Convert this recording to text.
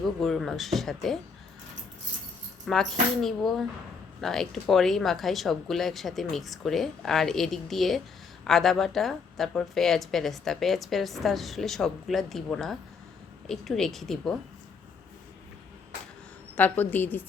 গরুর মাংসের সাথে মাখিয়ে নিব। না, একটু পরেই মাখাই সবগুলো একসাথে মিক্স করে। আর এদিক দিয়ে আদা বাটা, তারপর পেঁয়াজ বেরেস্তা আসলে সবগুলা দিব না, একটু রেখে দিব। তারপর দিয়ে দিচ্ছি।